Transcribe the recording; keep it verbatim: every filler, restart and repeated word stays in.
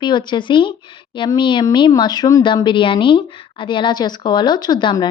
వచ్చేసి యమ్మీ యమ్మీ మష్రూమ్ దమ్ బిర్యానీ. అది ఎలా చేసుకోవాలో చూద్దాం రండి.